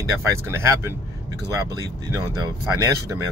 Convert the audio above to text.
That fight's going to happen because what I believe, the financial demands.